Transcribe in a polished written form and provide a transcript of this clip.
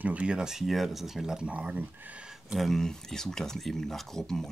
Ignoriere das hier, das ist mir Lattenhagen. Ich suche das eben nach Gruppen.